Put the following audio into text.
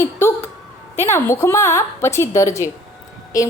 તુક તેના મુખમાં પછી ધરજે. એમ.